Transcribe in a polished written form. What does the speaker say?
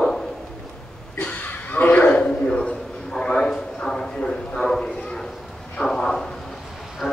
Ножа Дидиров, Мабай, Самокуль, Дороги Шаман.